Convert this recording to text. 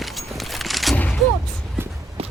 Bot.